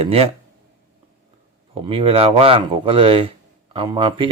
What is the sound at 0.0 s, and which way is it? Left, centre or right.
Speech, centre.